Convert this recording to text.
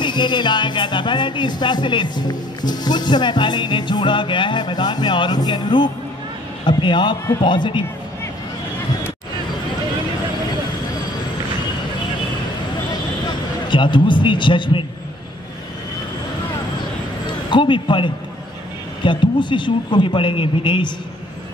के लिए लाया गया था। पेनल्टी स्पेशलिस्ट कुछ समय पहले इन्हें जोड़ा गया है मैदान में और उनके अनुरूप अपने आप को पॉजिटिव। क्या दूसरी जजमेंट को भी पढ़े, क्या दूसरी शूट को भी पढ़ेंगे विनेश?